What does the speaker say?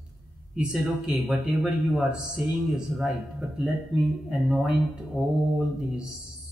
He said, okay, whatever you are saying is right, but let me anoint all these.